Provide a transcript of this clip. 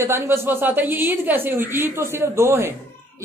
शैतानी वसवसा आता है, ये ईद कैसे हुई? ईद तो सिर्फ दो हैं।